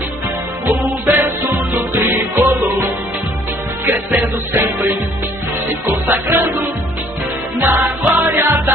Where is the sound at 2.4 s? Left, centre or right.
Right.